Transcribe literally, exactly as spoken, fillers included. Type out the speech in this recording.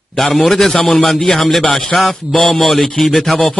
در مورد زمانبندی حمله به اشرف با مالکی به توافق.